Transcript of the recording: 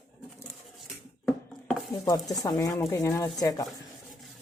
കുറച്ച് സമയം നമുക്കിങ്ങനെ വെച്ചേക്കാം.